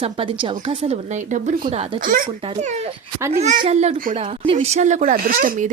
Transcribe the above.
సంపాదించే అవకాశాలు ఉన్నాయి. డబ్బును కూడా ఆదా చేసుకుంటారు. అన్ని విషయాల్లో కూడా అదృష్టం మీదే.